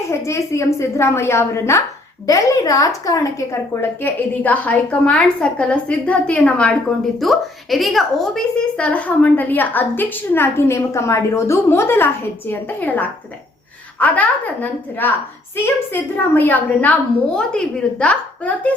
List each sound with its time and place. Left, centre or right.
0.1 s a woman's voice: left
2.2 s a woman's voice: left; by 6.7 s centre
7.2 s a woman's voice: centre